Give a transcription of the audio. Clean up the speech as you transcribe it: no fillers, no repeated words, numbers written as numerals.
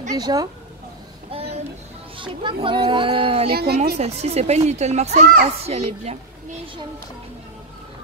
Déjà. Je sais pas quoi. Elle est comment celle-ci? C'est pas une Little Marcel? Ah si, elle est bien. Mais j'aime pas.